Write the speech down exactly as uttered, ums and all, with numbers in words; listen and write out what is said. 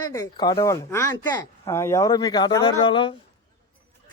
Auto వాళ్ళు. అంతే. ఆ, ఎవరు మీకు ఆటో డ్రైవర్ వాళ్ళు?